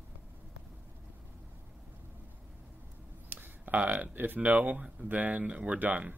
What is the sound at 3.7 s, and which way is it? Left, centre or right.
Speech, right.